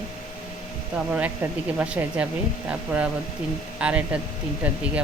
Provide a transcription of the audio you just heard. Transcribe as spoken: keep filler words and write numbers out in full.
তো আবার একটার দিকে বাসায় যাবে, তারপর আবার তিন আড়াইটা তিনটার দিকে।